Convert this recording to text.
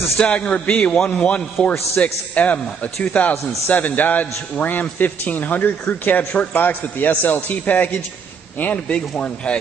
This is stock number B1146M, a 2007 Dodge Ram 1500 crew cab short box with the SLT package and Bighorn package.